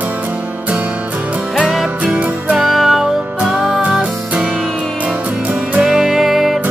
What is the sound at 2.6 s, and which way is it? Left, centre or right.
Music, centre.